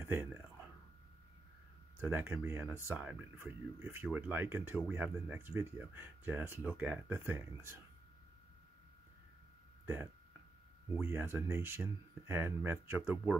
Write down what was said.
Within them. So that can be an assignment for you if you would like until we have the next video. Just look at the things that we as a nation and much of the world.